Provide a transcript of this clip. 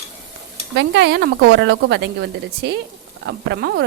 வெங்காயம் நமக்கு ஓரளவுக்கு வதங்கி வந்துருச்சு. அப்புறமா ஒரு